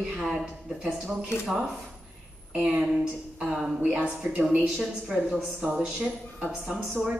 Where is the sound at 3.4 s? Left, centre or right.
Centre.